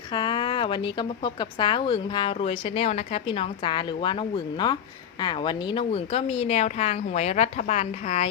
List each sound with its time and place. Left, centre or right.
0.1 s a woman's voice: centre